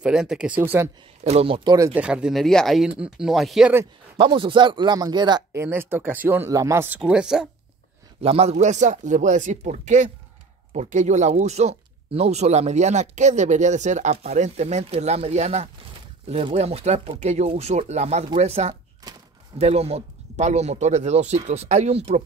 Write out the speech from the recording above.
Diferente que se usan en los motores de jardinería. Ahí no hay cierre. Vamos a usar la manguera en esta ocasión, la más gruesa. La más gruesa, les voy a decir por qué. Por qué yo la uso. No uso la mediana, que debería de ser aparentemente la mediana. Les voy a mostrar por qué yo uso la más gruesa de los para los motores de dos ciclos. Hay un